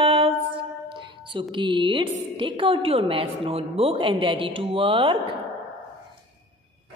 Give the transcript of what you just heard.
So kids, take out your maths notebook and ready to work.